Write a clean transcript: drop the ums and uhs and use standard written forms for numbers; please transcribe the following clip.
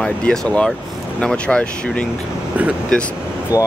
My DSLR, and I'm gonna try shooting this vlog.